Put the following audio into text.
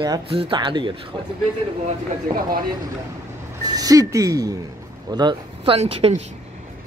直达列车。是的，我的三千级。